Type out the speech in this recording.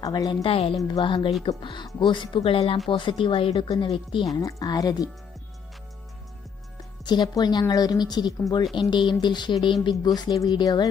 അവൾ എന്തായാലും വിവാഹം കഴിക്കും. ഗോസിപ്പുകളെല്ലാം പോസിറ്റീവായി എടുക്കുന്ന വ്യക്തിയാണ് ആരതി. ചിലപ്പോൾ ഞങ്ങൾ ഒരുമിച്ചിരിക്കുമ്പോൾ എന്റെയും ദിൽഷയുടെയും ബിഗ് ബോസിലെ വീഡിയോകൾ